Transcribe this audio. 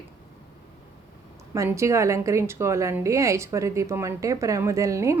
మంచిగా అలంకరించుకోవాలండి. ఐశ్వర్య దీపం అంటే ప్రమిదల్ని.